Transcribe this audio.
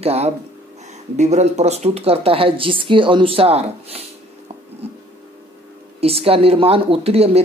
का विवरण प्रस्तुत करता है, जिसके अनुसार इसका निर्माण उत्तरी।